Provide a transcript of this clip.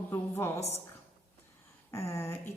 Był wosk. I